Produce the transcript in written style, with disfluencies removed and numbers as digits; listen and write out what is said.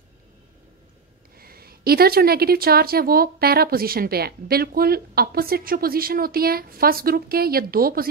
इधर जो negative charge है वो पैरा पोजीशन पे है, बिल्कुल अपोजिट जो पोजीशन होती है फर्स्ट ग्रुप के या दो।